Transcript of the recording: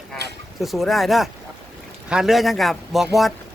ครับ สู้ๆได้นะ ขาดเรือยังกับบอกบอส